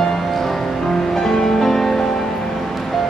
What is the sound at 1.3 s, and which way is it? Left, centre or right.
Music, centre.